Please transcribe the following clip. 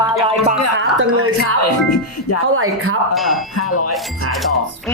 ลายปลาคาร์ฟจังเลยครับ อยาก เท่าไหร่ครับ เออ500ขายต่อ